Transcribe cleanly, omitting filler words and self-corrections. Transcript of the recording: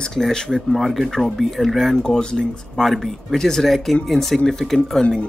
Clash with Margot Robbie and Ryan Gosling's Barbie, which is racking in significant earnings.